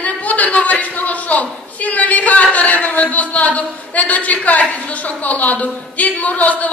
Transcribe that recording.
Не буде новорічного шоу. Всі навігатори виведу з ладу, не дочекайтесь до шоколаду. Дід Мороз до